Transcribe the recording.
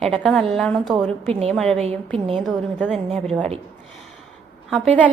ഇടയ്ക്ക് നല്ലോണം തോരും, പിന്നെയും മഴ പെയ്യും, പിന്നെയും തോരും. ഇത് തന്നെയാണ് പരിപാടി. അപ്പോൾ.